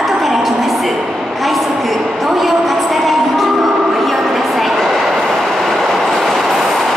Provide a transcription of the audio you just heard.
後から来ます快速東葉勝田台行きをご利用ください。